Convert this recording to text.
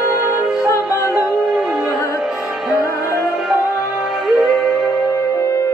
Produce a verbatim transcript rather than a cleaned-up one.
Hamalua.